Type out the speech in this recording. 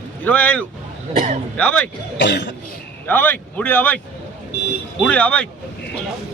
25, 50, 50, 3 50, 3 50.